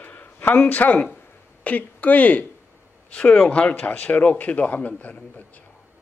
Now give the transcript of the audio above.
항상 기꺼이 수용할 자세로 기도하면 되는 거죠.